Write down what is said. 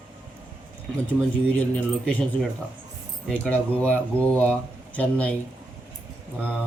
మంచి మంచి వీడియోలు నేను లొకేషన్స్ పెడతా. ఇక్కడ గోవా, చెన్నై.